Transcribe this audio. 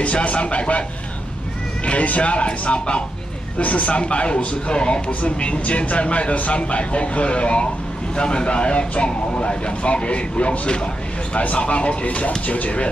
虾300块，虾虾来300，这是350克哦，不是民间在卖的300公克的哦，比他们的还要重哦。来2包给你，不用400，来300块虾虾，小姐妹。